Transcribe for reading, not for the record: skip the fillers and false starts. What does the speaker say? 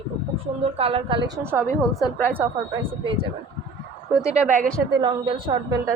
খুব সুন্দর colour collection, সবই wholesale price, offer প্রাইসে পেয়ে যাবেন। প্রতিটা ব্যাগের সাথে long belt, short belt.